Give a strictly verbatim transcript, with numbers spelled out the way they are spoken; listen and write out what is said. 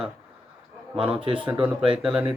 మనం చేసినటువంటి ప్రయత్నాలన్నీ.